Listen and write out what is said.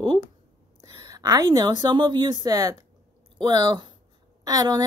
I know some of you said, well, I don't